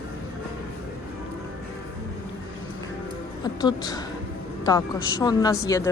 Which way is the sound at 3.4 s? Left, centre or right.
Centre.